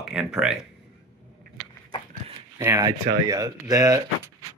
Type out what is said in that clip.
And pray. And I tell you, that.